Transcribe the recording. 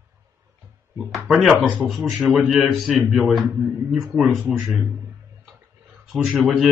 Понятно, что в случае ладья f7 белые ни в коем случае, в случае ладья